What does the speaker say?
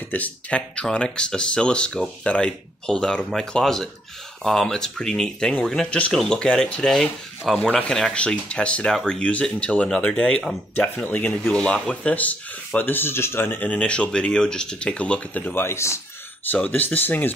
At this Tektronix oscilloscope that I pulled out of my closet. It's a pretty neat thing. We're just gonna look at it today. We're not gonna actually test it out or use it until another day. I'm definitely gonna do a lot with this, but this is just an initial video just to take a look at the device. So this thing is